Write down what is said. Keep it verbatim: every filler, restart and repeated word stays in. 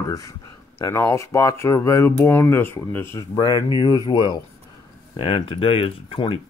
And all spots are available on this one. This is brand new as well. And today is the twenty.